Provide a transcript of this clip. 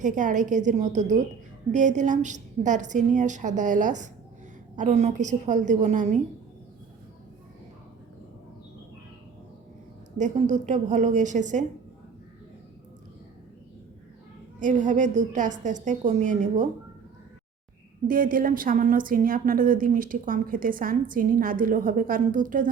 থেকে 2.5 কেজির মতো দুধ। দিয়ে দিলাম দারচিনি আর সাদা এলাচ, আর অন্য কিছু ফল দেব না আমি। দেখুন দুধটা ভালো এসেছে। এভাবে দুধটা আস্তে আস্তে কমিয়ে নেব। দিয়ে দিলাম সামান্য চিনি। আপনারা যদি মিষ্টি কম খেতে চান চিনি না দিলেও হবে, কারণ দুধটা।